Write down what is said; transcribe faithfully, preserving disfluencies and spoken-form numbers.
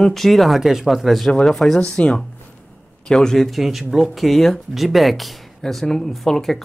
Não tira a raquete para trás, você já faz assim, ó. Que é o jeito que a gente bloqueia de back. Você não falou que é.